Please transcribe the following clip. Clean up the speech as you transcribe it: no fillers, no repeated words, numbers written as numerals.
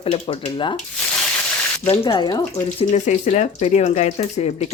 போட்டுடலாம். வெங்காயம் ஒரு சின்ன சைஸில் பெரிய வெங்காயத்தை இப்படி.